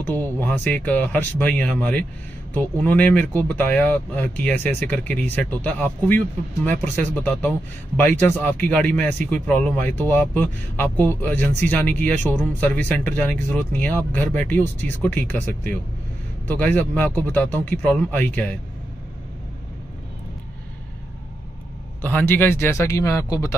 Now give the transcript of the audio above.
तो वहाँ से एक हर्ष भाई हैं हमारे, तो उन्होंने मेरे को बताया कि ऐसे ऐसे करके रीसेट होता है। आपको भी मैं प्रोसेस बताता हूँ। बाई चांस आपकी गाड़ी में ऐसी कोई प्रॉब्लम आई तो आपको एजेंसी जाने की या showroom service centre जाने की ज़रूरत नहीं है, आप घर बैठे उस चीज़ को ठीक कर सकते हो। तो गाइज अब मैं आपको बताता हूँ कि प्रॉब्लम आई क्या है। तो हाँ जी गाइज, जैसा कि मैं आपको बता